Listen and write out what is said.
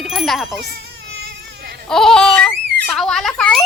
किती थंड आहे हा पाऊस. ओ पाऊ आला, पाऊस.